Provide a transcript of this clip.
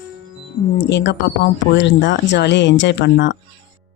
எங்கள் பாப்பாவும் போயிருந்தா, ஜாலியாக என்ஜாய் பண்ணா.